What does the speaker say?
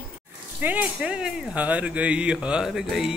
हार गई, हार गई।